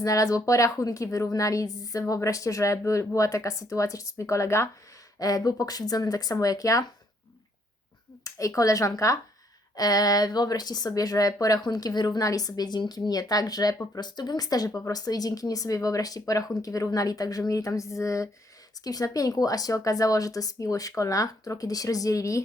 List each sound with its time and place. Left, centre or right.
0.0 s a woman's voice: left
5.2 s a woman's voice: left
8.2 s a woman's voice: left
13.1 s a woman's voice: left
14.7 s speech: left
14.9 s a woman's voice: left